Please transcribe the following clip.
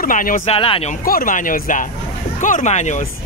Kormányozzál, lányom, kormányozzál! Kormányozz!